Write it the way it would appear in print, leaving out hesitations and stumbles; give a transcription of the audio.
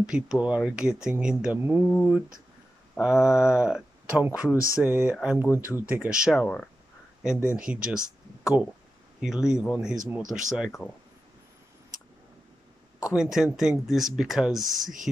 People are getting in the mood. Tom Cruise say, "I'm going to take a shower." And then he just go. He leave on his motorcycle. Quentin think this because he